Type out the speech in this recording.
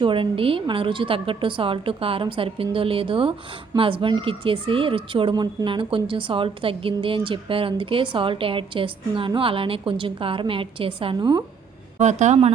చూడండి, మన రుచి తగ్గట్టు సాల్ట్ కారం సరిపోయిందో లేదో మా హస్బెండ్కి ఇచ్చేసి రుచి చూడమంటున్నాను. కొంచెం సాల్ట్ తగ్గింది అని చెప్పారు, అందుకే సాల్ట్ యాడ్ చేస్తున్నాను. అలానే కొంచెం కారం యాడ్ చేశాను. తర్వాత మనం.